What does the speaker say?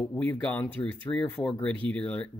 We've gone through 3 or 4 grid heater